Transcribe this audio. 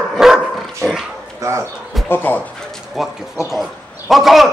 تعال اقعد، وقف، اقعد اقعد.